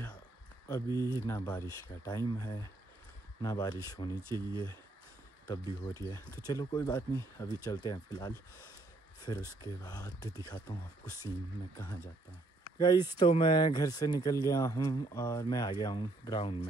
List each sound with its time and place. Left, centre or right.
0.9 s speech: centre
4.2 s speech: centre
5.5 s speech: centre